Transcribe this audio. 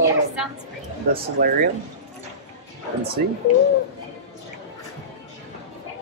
Sounds great. The solarium and see.